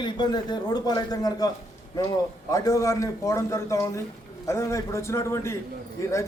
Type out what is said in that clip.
ఇబ్బంది అయితే రోడ్డు పాలైతే కనుక మేము ఆర్డీఓ గారిని పోవడం జరుగుతూ ఉంది. అదేవిధంగా ఇప్పుడు వచ్చినటువంటి ఈ రైతు.